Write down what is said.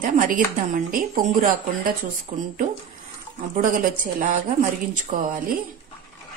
మరిగిద్దామండి. పొంగు రాకుండా చూసుకుంటూ బుడగలు వచ్చేలాగా మరిగించుకోవాలి.